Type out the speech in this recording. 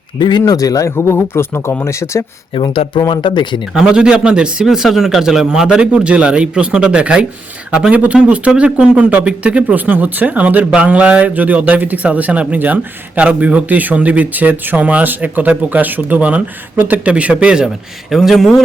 বিভিন্ন জেলায় হুবহু প্রশ্ন কমন এসেছে এবং তার প্রমাণটা দেখে নিন। আমরা যদি আপনাদের সিভিল সার্জনের কার্যালয় মাদারীপুর জেলার এই প্রশ্নটা দেখাই, আপনাকে প্রথমে বুঝতে হবে যে কোন কোন টপিক থেকে প্রশ্ন হচ্ছে। আমাদের বাংলায় যদি অধ্যায়ভিত্তিক সাজেশন আপনি যান, কারক বিভক্তি, সন্ধি বিচ্ছেদ, সমাস, এক কথায় প্রকাশ, শুদ্ধ বানান, প্রত্যেকটা বিষয় পেয়ে যাবেন। এবং যে মূল